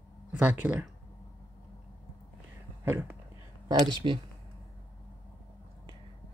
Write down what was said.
Vacuolar. حلو، بعد إيش بيه؟